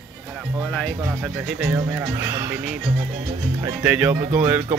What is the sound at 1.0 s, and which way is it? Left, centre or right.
Speech, centre.